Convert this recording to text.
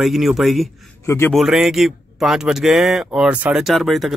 पाएगी नहीं हो पाएगी, क्योंकि बोल रहे हैं कि 5 बज गए हैं और 4:30 बजे तक।